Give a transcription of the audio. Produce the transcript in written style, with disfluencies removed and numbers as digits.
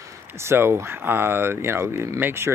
So, you know, make sure